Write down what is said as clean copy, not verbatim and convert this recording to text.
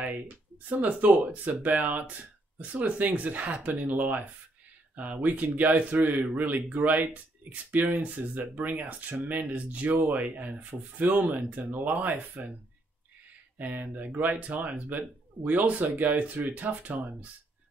Some of the thoughts about the sort of things that happen in life. We can go through really great experiences that bring us tremendous joy and fulfillment and life and great times, but we also go through tough times.